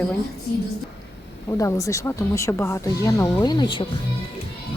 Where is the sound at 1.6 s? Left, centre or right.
Centre.